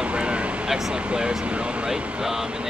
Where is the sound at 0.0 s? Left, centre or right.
Right.